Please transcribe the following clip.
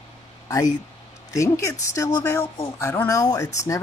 I think it's still available. I don't know. It's never